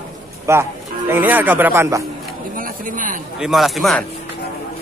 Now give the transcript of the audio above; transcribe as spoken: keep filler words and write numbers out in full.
Bah, yang ini harga berapaan, Bah? lima belas limaan. lima belas limaan.